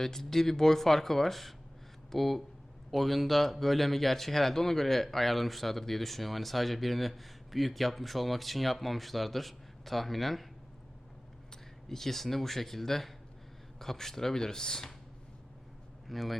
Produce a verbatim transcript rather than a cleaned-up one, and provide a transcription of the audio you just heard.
Ciddi bir boy farkı var. Bu oyunda böyle mi gerçek, herhalde ona göre ayarlamışlardır diye düşünüyorum. Hani sadece birini büyük yapmış olmak için yapmamışlardır tahminen. İkisini bu şekilde kapıştırabiliriz. Millennium.